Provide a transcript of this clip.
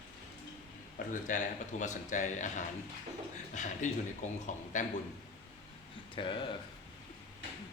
ปลาทูสนใจอะไรครับปลาทูมาสนใจอาหาร อาหารที่อยู่ในกรงของแต้มบุญ เธอ